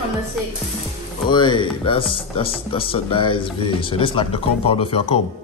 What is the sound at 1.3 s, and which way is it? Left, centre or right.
Speech, centre.